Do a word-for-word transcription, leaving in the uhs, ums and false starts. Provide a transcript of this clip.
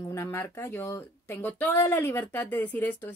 Ninguna marca. Yo tengo toda la libertad de decir esto.